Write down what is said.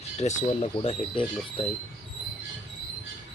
Stress వల్ల కూడా హెడేక్లు వస్తాయి.